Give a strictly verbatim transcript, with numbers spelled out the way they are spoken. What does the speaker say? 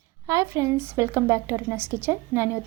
Hi friends, welcome back to Aruna's Kitchen. ನಾನು ಇವತ್ತು.